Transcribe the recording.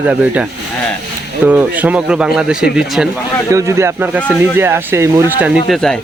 যাবে এটা। হ্যাঁ। তো সমগ্র বাংলাদেশে দিচ্ছেন। কেউ যদি আপনার কাছে নিজে আসে এই মরিচটা নিতে চায়।